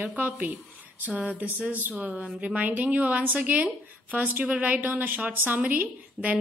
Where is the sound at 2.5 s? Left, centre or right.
Right.